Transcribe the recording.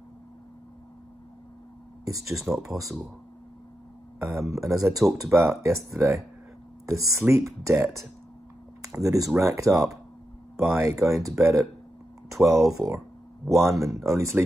It's just not possible. And as I talked about yesterday, the sleep debt that is racked up by going to bed at 12 or 1 and only sleeping